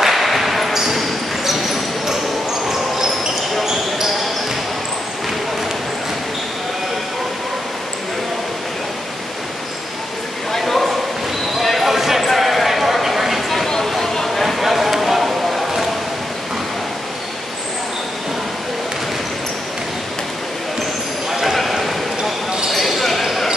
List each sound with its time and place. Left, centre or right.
0.0 s basketball bounce: centre
3.6 s basketball bounce: centre
10.6 s a sound: centre
11.6 s basketball bounce: centre
12.3 s horse: centre
13.8 s a sound: centre
14.6 s a sound: centre
21.3 s basketball bounce: centre
22.7 s basketball bounce: centre